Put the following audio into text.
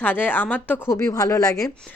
সাজায়, আমার তো খুবই ভালো লাগে।